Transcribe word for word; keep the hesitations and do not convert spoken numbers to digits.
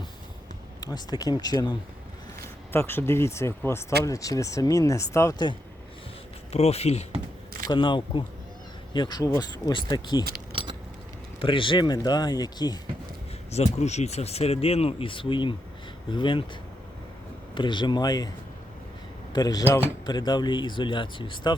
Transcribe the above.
Ось таким чином. Так що дивіться, як вас ставлять, чи ви самі не ставте в профіль в канавку, якщо у вас ось такі прижими, да, які закручуються всередину і своїм гвинт прижимає, пережав, передавлює ізоляцію. Ставте.